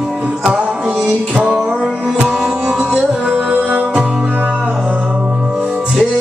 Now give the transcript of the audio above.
And I can't move the mountains.